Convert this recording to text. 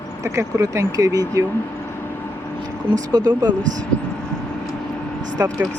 Таке коротеньке відео. Кому сподобалось, ставте.